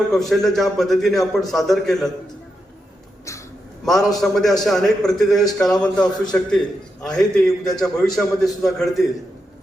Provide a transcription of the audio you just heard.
कौशल्य ज्या पद्धतीने आपण सादर केलं, महाराष्ट्रामध्ये असे अनेक प्रतिदेश कलावंत असू शकतील, आहे ते उद्याच्या भविष्यामध्ये सुद्धा घडतील.